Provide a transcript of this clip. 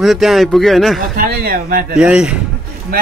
त्यहाँ आइपुग्यो होइन, यहीँ।